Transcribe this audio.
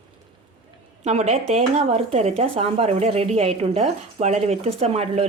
നമ്മുടെ തേങ്ങ വറുത്തരച്ച സാമ്പാർ ഇവിടെ റെഡി ആയിട്ടുണ്ട്. വളരെ വ്യത്യസ്തമായിട്ടുള്ള ഒരു